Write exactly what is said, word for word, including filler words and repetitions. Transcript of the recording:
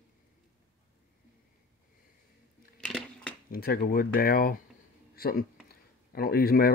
And take a wood dowel, something, I don't use metal.